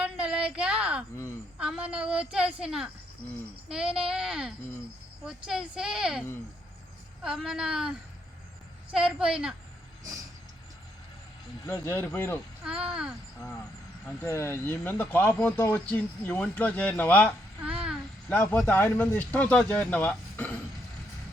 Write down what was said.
ఉండలేక అమ్మను వచ్చేసిన. నేనే వచ్చేసి అమ్మన చేరిపోయినా. ఇంట్లో చేరిపోయినావు. అంటే ఈ మీద కోపంతో వచ్చి ఈ ఒంట్లో చేరినవా, లేకపోతే ఆయన మీద ఇష్టంతో చేరినవా?